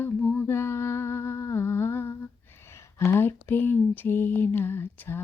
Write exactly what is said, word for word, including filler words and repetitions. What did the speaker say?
అర్పించిన.